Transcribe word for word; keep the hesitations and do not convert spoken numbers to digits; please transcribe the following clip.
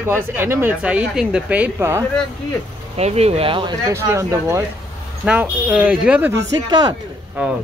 Because animals are eating the paper everywhere, especially on the walls. Now, uh, do you have a visit card? Oh.